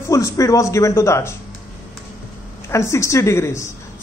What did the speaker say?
Full speed was given to that and 60 degrees.